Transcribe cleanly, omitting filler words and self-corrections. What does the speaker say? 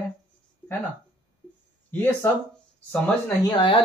है ना। ये सब समझ नहीं आया।